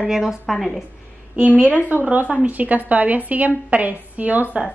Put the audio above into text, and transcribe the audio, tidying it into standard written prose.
Cargué dos paneles. Y miren sus rosas, mis chicas, todavía siguen preciosas.